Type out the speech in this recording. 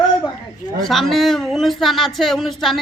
সামনে অনুষ্ঠান আছে, অনুষ্ঠানে।